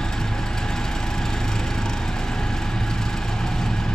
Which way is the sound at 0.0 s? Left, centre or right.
Centre.